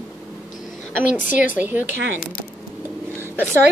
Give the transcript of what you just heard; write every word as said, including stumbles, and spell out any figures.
I mean, seriously, who can? But sorry.